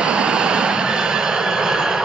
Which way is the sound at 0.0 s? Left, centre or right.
Right.